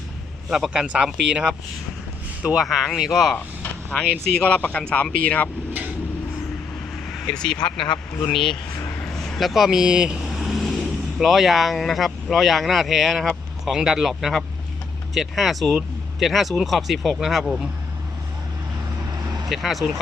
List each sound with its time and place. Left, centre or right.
0.7 s speech: centre
2.6 s speech: centre
3.3 s vehicle: left
3.9 s speech: centre
7.3 s speech: centre
19.5 s speech: centre